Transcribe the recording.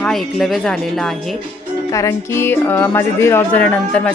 हा एकलव्य झालेला आहे, कारण की माझे दीर ऑफ झाल्यानंतर.